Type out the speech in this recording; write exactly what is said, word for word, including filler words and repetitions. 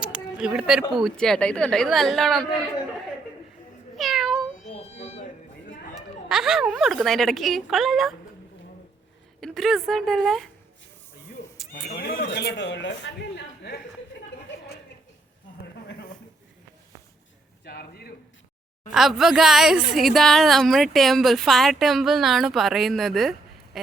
ഇവിടുത്തെ ഒരു പൂച്ചേട്ടാ. ഇത് കണ്ടോ? ഇത് നല്ലോണം. ആഹാ, ഉമ്മ കൊടുക്കുന്ന അതിന്റെ ഇടയ്ക്ക്. കൊള്ളാലോ, എന്ത് രസമുണ്ടല്ലേ. അപ്പൊ ഗായ്സ്, ഇതാണ് നമ്മുടെ temple. Fire temple എന്നാണ് പറയുന്നത്.